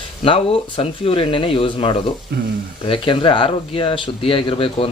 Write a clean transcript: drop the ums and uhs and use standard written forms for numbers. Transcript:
ನಾವು ಸನ್ಪ್ಯೂರ್ ಎಣ್ಣೆನೇ ಯೂಸ್ ಮಾಡೋದು, ಯಾಕೆಂದರೆ ಆರೋಗ್ಯ ಶುದ್ಧಿಯಾಗಿರಬೇಕು.